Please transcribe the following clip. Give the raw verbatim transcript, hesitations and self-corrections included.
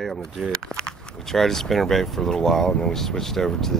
On the jig. We tried a spinnerbait for a little while, and then we switched over to the